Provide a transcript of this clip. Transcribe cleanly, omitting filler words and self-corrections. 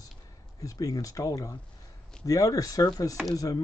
is being installed on. The outer surface is a